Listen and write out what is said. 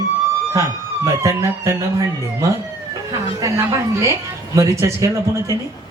हा, मग त्यांना त्यांना भांडले मग? हा, त्यांना भांडले. मग रिचार्ज केला पुन्हा त्यांनी?